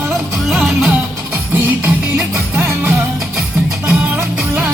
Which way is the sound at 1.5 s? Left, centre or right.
Right.